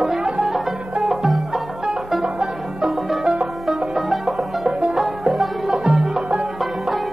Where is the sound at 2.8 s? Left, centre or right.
Centre.